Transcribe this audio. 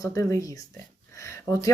Садили їсти. От я.